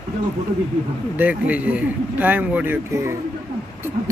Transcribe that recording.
देख लीजिए time audio के।